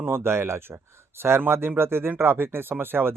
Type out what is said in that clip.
નોંધાયેલા છે. શહેરમાં દિન પ્રતિદિન ટ્રાફિકની સમસ્યા વધી.